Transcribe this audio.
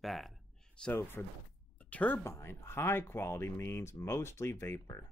Bad. So for a turbine, high quality means mostly vapor.